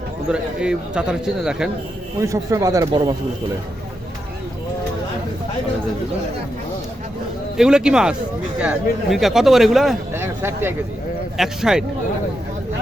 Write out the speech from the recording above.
বন্ধুরা, এই চাচার চিনে রাখেন, উনি সবসময় বাজারে বড় মাছগুলো তোলে। এগুলো কি মাছ? মিরকা। কত করে এগুলা? 160 টাকা কেজি। 160।